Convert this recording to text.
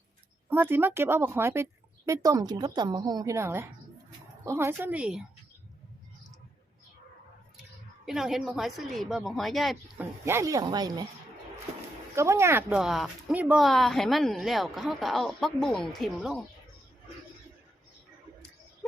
ว่าสิมาเก็บเอาบักหอยไปต้มกินกับตำบักหุ่งพี่น้องเลย บักหอยสลี พี่น้องเห็นบักหอยสลีบ่บักหอยยายยายเลี้ยงไว้ไหม ก็บ่ยากดอก มีบ่อให้มันแล้วก็เฮาก็เอาผักบุ้งถิ่มลง